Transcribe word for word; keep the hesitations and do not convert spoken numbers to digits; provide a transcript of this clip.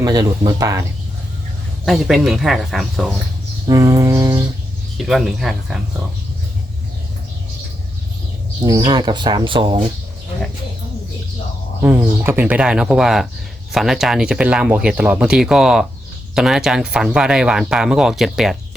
มันจะหลุดเหมือนปลาเนี่ย น่าจะเป็นหนึ่งห้ากับสามสอง อืม คิดว่าหนึ่งห้ากับสามสอง หนึ่งห้ากับสามสองอืมก็เป็นไปได้เนอะเพราะว่าฝันอาจารย์นี่จะเป็นลางบอกเหตุตลอดบางทีก็ ตอนนั้นอาจารย์ฝันว่าได้หวานปลามันก็ออกเจ็ดแปด